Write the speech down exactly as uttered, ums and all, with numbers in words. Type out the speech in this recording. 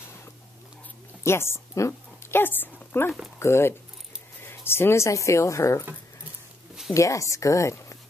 Yes. Mm? Yes. Come on. Good. As soon as I feel her, yes, good.